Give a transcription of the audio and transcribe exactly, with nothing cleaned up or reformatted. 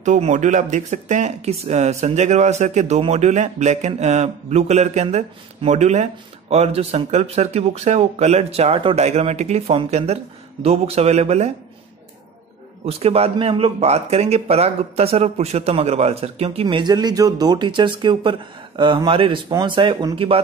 तो मॉड्यूल आप देख सकते हैं कि संजय अग्रवाल सर के दो मॉड्यूल हैं, black and blue colour के अंदर मॉड्यूल है, और जो संकल्प सर की बुक्स है वो कलर्ड चार्ट और डायग्रामेटिकली फॉर्म के अंदर दो बुक्स अवेलेबल है। उसके बाद में हम लोग बात करेंगे पराग गुप्ता सर और पुरुषोत्तम अग्रवाल सर, क्योंकि मेजरली जो दो टीचर्स के ऊपर हमारे रिस्पॉन्स आए उनकी बात।